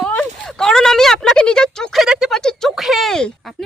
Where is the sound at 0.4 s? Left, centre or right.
Centre.